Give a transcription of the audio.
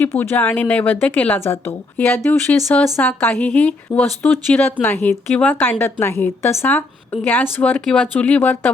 पूजा आणि नैवेद्य केला जातो. या दिवशी सहसा काहीही वस्तू चिरत नाहीत किंवा कांडत नाहीत. तसा गॅसवर किंवा चुलीवर.